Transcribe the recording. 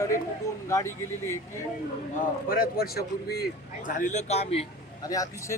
गाडी तुटून गाडी गेलेली आहे की बऱ्याच वर्षापूर्वी झालेलं काम आहे आणि अतिशय.